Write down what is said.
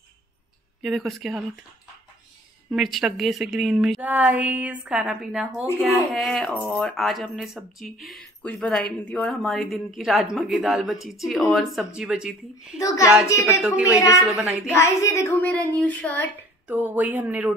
ये देखो इसकी हालत, मिर्च लग गई इसे, ग्रीन मिर्च। गाइस खाना पीना हो गया है और आज हमने सब्जी कुछ बनाई नहीं थी और हमारे दिन की राजमा की दाल बची थी और सब्जी बची थी तो प्याज के पत्तों की, वही जो सुबह बनाई थी। गाइस ये देखो मेरा न्यू शर्ट, तो वही हमने रोटी।